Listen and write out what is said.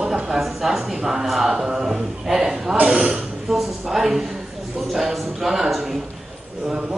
Koja se zasniva na RNK, to su stvari, slučajno su pronađeni.